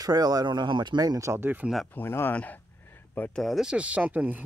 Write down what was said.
Trail. I don't know how much maintenance I'll do from that point on, but this is something.